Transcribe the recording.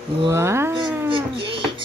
Wow.